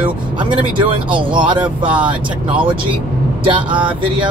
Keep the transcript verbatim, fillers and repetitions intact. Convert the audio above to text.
I'm gonna be doing a lot of uh, technology uh, videos.